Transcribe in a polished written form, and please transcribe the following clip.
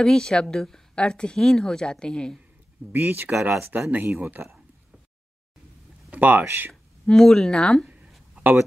सभी शब्द अर्थहीन हो जाते हैं। बीच का रास्ता नहीं होता। पाश। मूल नाम।